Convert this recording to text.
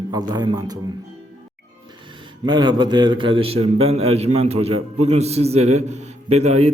Allah'a emanet olun. Merhaba değerli kardeşlerim, ben Ercüment Hoca. Bugün sizlere belayı